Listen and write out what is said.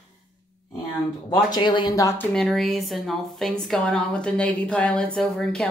And watch alien documentaries and all things going on with the Navy pilots over in